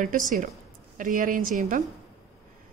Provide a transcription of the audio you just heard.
To 0. Rearrange ചെയ്യുമ്പം.